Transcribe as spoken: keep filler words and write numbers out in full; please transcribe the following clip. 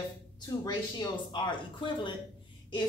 Two ratios are equivalent is